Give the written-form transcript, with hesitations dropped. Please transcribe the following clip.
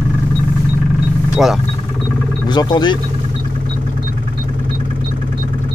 Voilà. Vous entendez?